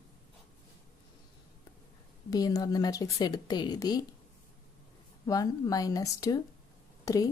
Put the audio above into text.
B എന്ന് പറഞ്ഞ matrix എടുത്ത് എഴുതി. 1 -2 3.